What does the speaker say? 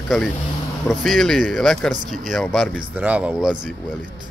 Profili, lekarski i evo Barbie zdrava ulazi u elitu.